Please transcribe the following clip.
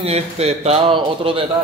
Está otro detalle.